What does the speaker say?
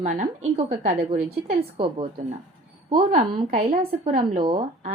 మనం ఇంకొక కథ గురించి తెలుసుకోబోతున్నాం. పూర్వం కైలాసపురంలో